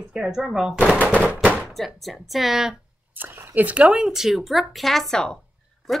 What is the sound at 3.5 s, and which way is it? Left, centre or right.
Speech, right.